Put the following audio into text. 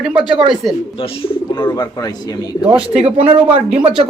ডিম বাচ্চা করাইছেন? 10-15 বার করাইছি আমি। 10 থেকে 15 বার ডিম বাচ্চা।